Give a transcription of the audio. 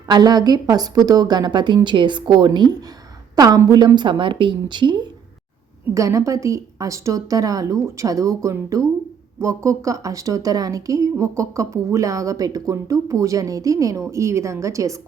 అలాగే పసుపుతో గణపతిని చేసుకొని తాంబూలం సమర్పించి గణపతి అష్టోత్తరాలు చదువుకుంటూ ఒక్కొక్క అష్టోత్తరానికి ఒక్కొక్క పువ్వులాగా పెట్టుకుంటూ పూజ అనేది నేను ఈ విధంగా చేసుకుంటాను.